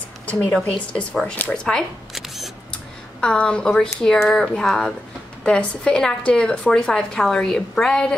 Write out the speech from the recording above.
Tomato paste is for shepherd's pie. Over here we have this Fit and Active 45 calorie bread.